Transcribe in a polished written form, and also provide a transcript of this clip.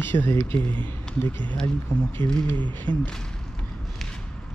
De que alguien como que vive gente.